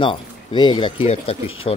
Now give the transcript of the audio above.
Na, végre kijött a kis csoda.